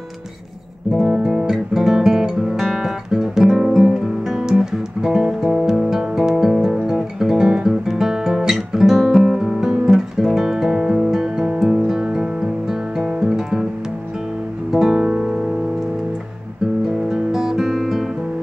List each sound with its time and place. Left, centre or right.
1.0 s guitar: centre
5.8 s music: centre
6.9 s guitar: centre
11.6 s music: centre
14.7 s music: centre
17.1 s music: centre